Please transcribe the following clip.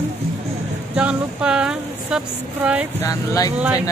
Jangan lupa subscribe dan like channel.